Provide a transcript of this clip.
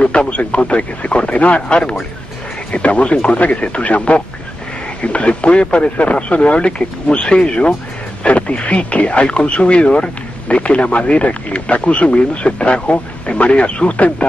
No estamos en contra de que se corten árboles, estamos en contra de que se destruyan bosques. Entonces puede parecer razonable que un sello certifique al consumidor de que la madera que está consumiendo se extrajo de manera sustentable.